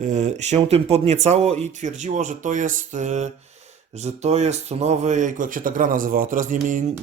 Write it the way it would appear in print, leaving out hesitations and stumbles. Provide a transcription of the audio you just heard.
Się tym podniecało i twierdziło, że to jest nowy, jejku, jak się ta gra nazywała, teraz nie.